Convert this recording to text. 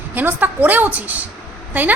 হেনস্থা করেওছিস, তাই না?